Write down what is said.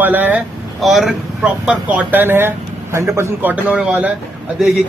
वाला है और प्रॉपर कॉटन है, 100% कॉटन होने वाला है। और देखिए।